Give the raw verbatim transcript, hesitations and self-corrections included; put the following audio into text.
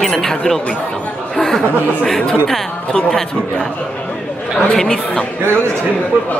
여기는 다 그러고 있어. 좋다, 좋다, 좋다. 재밌어. 내가 여기서 제일 못 볼 거야.